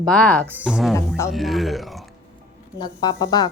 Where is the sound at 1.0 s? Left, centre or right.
Centre.